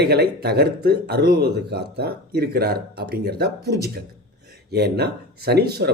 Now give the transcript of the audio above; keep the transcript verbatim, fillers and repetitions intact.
தகர்த்து அருள்வதற்காகத்தான் இருக்கிறார் அப்படிங்கிறத புரிஞ்சுக்கங்க. ஏன்னா சனீஸ்வர.